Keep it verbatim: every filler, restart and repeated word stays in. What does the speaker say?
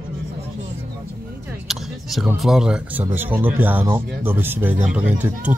Second floor sarebbe il secondo piano, dove si vede praticamente tutti.